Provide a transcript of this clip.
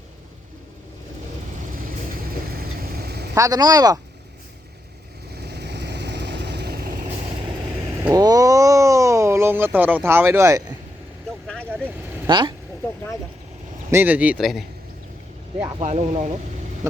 ทาแต่น้อยป่ะ โอ้ ลงก็ถอดรองเท้าไว้ด้วย ฮะ นี่แต่จีเตรนี่ เดี๋ยวฝาลงน้องเนาะ